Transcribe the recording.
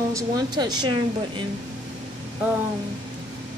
One touch sharing button.